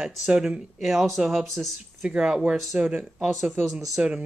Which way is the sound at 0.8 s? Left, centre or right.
Centre.